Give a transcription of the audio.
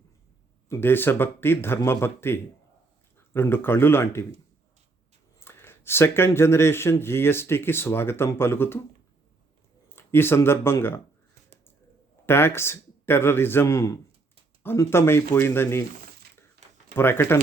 దేశభక్తి, ధర్మభక్తి రెండు కళ్ళు లాంటివి. సెకండ్ జనరేషన్ జిఎస్టికి స్వాగతం పలుకుతూ ఈ సందర్భంగా ట్యాక్స్ టెర్రరిజం అంతమైపోయిందని ప్రకటన.